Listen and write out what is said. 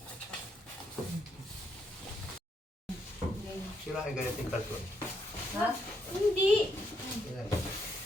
Sirain kaya yung karton. Ha? Hindi. Sirain.